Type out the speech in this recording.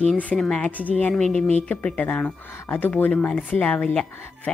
ജീൻസിന് match ചെയ്യാൻ വേണ്ടി makeup ഇട്ടതാണോ? അതുപോലും മനസ്സിലാവില്ല.